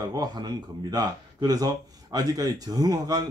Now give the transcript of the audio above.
하는 겁니다. 그래서 아직까지 정확한